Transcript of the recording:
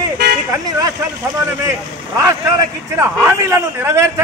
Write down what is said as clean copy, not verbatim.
మీకు అన్ని రాష్ట్రాలు సమానమే. రాష్ట్రాలకు ఇచ్చిన హామీలను నెరవేర్చ.